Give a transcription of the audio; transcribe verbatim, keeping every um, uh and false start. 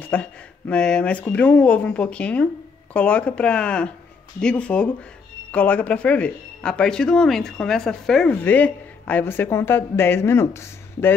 Tá? Mas, mas cobriu um ovo um pouquinho, coloca pra... liga o fogo, coloca pra ferver. A partir do momento que começa a ferver, aí você conta dez minutos. dez.